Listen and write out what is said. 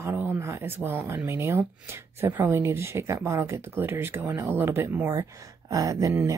Bottle, not as well on my nail. So I probably need to shake that bottle, get the glitters going a little bit more than.